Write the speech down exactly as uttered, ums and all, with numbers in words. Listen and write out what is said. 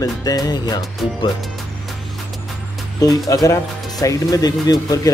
मिलते हैं यहाँ ऊपर। तो अगर आप साइड में देखोगे ऊपर के।